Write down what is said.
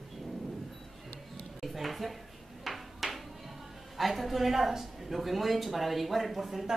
Diferencia. A estas toneladas, lo que hemos hecho para averiguar el porcentaje.